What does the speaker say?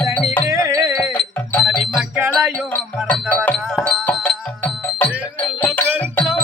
தனிலே மனைவி மக்களையும் மறந்தவரா.